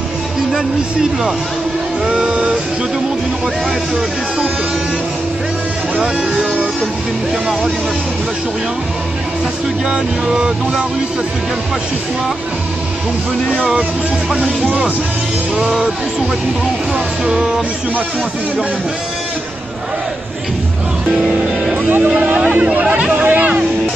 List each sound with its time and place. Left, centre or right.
0.6 s music: centre
5.9 s speech: right
9.8 s music: centre
14.3 s speech: centre
16.9 s music: centre
21.1 s music: centre
22.0 s speech: right